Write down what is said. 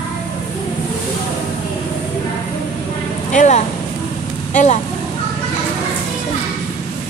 Ella. Ella.